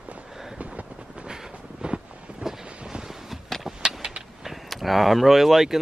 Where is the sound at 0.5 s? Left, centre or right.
Right.